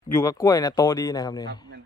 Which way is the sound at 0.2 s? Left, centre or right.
Centre.